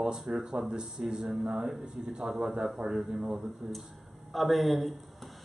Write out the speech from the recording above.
For your club this season. If you could talk about that part of your game a little bit, please. I mean,